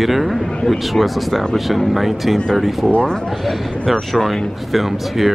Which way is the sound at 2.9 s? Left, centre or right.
Left.